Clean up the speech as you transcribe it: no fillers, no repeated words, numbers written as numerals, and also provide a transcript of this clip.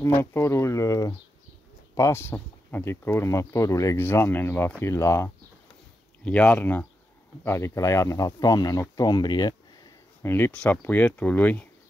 Următorul pas, adică următorul examen va fi la iarnă, adică la iarnă, la toamnă, în octombrie, în lipsa puietului.